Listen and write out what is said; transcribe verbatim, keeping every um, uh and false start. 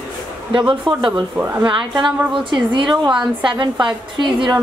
double four double four. আমি আরেকটা number বলছি, zero one seven five three zero.